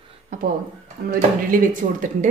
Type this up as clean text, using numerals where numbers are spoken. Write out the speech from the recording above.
അപ്പോൾ നമ്മളൊരു ഉരുളി വെച്ച് കൊടുത്തിട്ടുണ്ട്.